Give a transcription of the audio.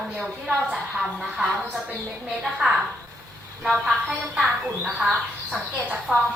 เมลที่เราจะทำนะคะ มันจะเป็นเม็ดๆนะคะ เราพักให้น้ำตาลอุ่นนะคะ สังเกตจากฟอง